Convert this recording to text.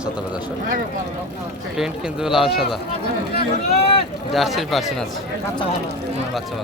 তবে দর্শক, প্রিন্ট কিন্তু লাল সাদা, জার্সির পার্সেন্ট আছে। বাচ্চা ভালো। বাচ্চা।